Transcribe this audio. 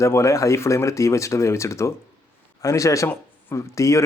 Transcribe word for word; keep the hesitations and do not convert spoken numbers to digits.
ഇതേപോലെ ഹൈ ഫ്ലെയിമിൽ തീ വെച്ചിട്ട് വേവിച്ചെടുത്തു. അതിനുശേഷം തീ ഒരു